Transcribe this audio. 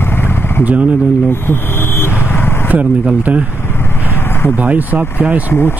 जाने दो इन लोग को, फिर निकलते हैं। और भाई साहब क्या स्मूथ।